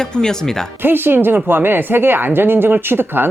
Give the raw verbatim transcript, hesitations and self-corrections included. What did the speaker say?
작품이었습니다. 케이씨 인증을 포함해 세 개의 안전인증을 취득한.